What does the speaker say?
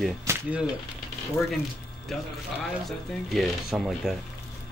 Yeah. These are the Oregon Duck 5s, I think. Yeah, something like that.